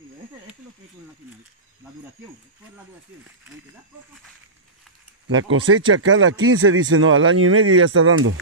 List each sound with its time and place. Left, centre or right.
5.3 s speech: right